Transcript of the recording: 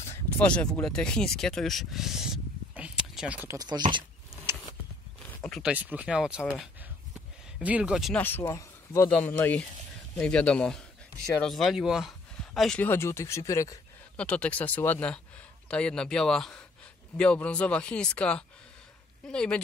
Tworzę w ogóle te chińskie, to już ciężko to otworzyć. O, tutaj spróchniało całe. Wilgoć naszło wodą, no i wiadomo, się rozwaliło. A jeśli chodzi o tych przypiórek, no to Teksasy ładne. Ta jedna biała, biało-brązowa, chińska. No i będzie.